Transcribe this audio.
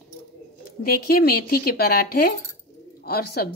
देखिए मेथी के पराठे और सब्जी।